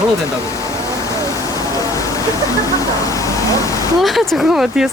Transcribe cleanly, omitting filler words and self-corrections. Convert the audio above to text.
걸어도 된다고. 잠깐만, 뒤에.